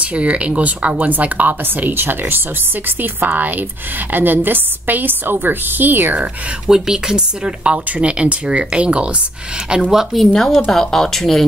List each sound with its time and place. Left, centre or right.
0.0 s a woman's voice: right
6.7 s speech: centre
10.3 s speech: centre